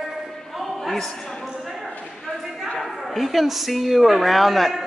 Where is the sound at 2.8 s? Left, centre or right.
Centre.